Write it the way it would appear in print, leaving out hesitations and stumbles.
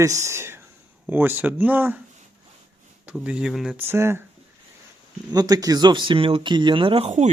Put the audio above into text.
Десь ось одна. Тут гівнеце. Ну, такі зовсім мілкі я не рахую.